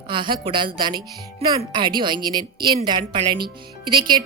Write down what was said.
ஆகக்கூடாது தானே. நான் அடி வாங்கினேன் என்றான் பழனி. இதை கேட்ட